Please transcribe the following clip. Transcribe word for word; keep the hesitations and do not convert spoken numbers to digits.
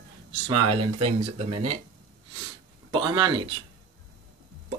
smiling things at the minute. But I manage. But